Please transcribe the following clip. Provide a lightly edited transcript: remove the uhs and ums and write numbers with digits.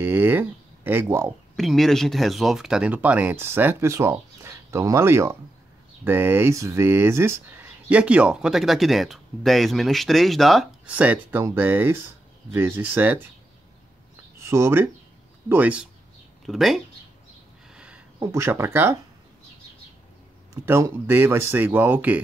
É igual. Primeiro a gente resolve o que está dentro do parênteses, certo, pessoal? Então vamos ali, ó. 10 vezes. E aqui, ó, quanto é que dá aqui dentro? 10 menos 3 dá 7. Então, 10 vezes 7 sobre 2. Tudo bem? Vamos puxar para cá. Então, D vai ser igual ao quê?